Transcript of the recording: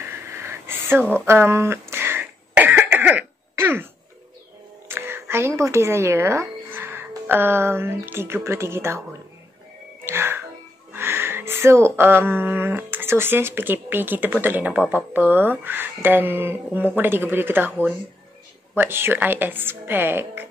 So, hari ni birthday saya, 33 tahun. So since PKP kita pun tak boleh nak buat apa-apa dan umur pun dah 33 tahun. What should I expect?